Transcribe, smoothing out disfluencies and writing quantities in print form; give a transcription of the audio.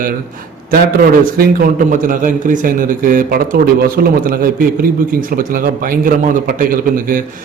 தேட்டரோடைய screen கவுண்ட்டும் பார்த்தீங்கன்னாக்கா increase ஆகின்னு இருக்குது. படத்தோடைய வசூலும் பார்த்தீங்கன்னாக்கா இப்போ ப்ரீ புக்கிங்ஸில் பார்த்தீங்கன்னாக்கா பயங்கரமாக அந்த பட்டை கிளப்பின்னு இருக்குது.